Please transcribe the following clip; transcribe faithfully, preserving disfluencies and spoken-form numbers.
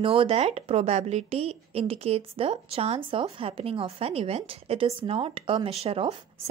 Know that probability indicates the chance of happening of an event. It is not a measure of